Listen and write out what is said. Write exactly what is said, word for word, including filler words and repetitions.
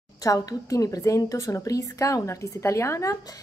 Ciao a tutti, mi presento, sono Prisca, un'artista italiana.